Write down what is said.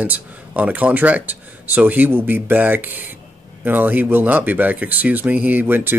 On a contract, so he will be back. Well, he will not be back, excuse me. He went to